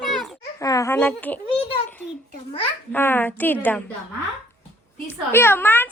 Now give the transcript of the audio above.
హనక్కి. తీద్దాం. తీస్తావా? ఇయ్యో.